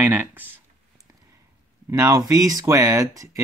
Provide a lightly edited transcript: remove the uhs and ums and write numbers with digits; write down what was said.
X. Now v squared